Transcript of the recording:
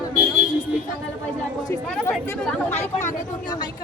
शिस्तीत सांगायला पाहिजे आपण. माईक मागत होता.